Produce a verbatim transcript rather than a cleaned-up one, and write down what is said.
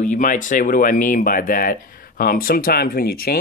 You might say, what do I mean by that? Um, sometimes when you change